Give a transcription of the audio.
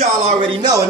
Y'all already know.